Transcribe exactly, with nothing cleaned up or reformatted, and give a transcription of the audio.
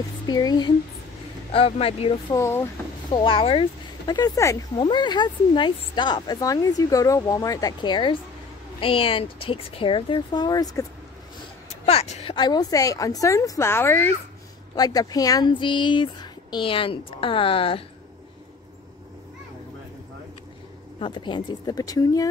Experience of my beautiful flowers. Like I said, Walmart has some nice stuff. As long as you go to a Walmart that cares and takes care of their flowers. 'Cause, but I will say on certain flowers, like the pansies and, uh, not the pansies, the petunias.